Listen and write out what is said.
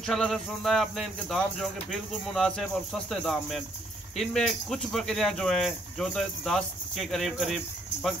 इंशाल्लाह से सुनना है आपने, इनके दाम जो होंगे बिल्कुल मुनासिब और सस्ते दाम में। इनमें कुछ बकरियां जो हैं जो तो 10 के करीब करीब।